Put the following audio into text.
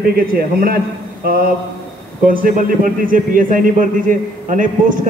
કે છે. હમણાં જ કોન્સ્ટેબલની ભરતી છે, પીએસઆઈની ભરતી છે અને પોસ્ટ.